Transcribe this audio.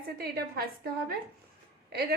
এটা ভাজতে হবে। এই।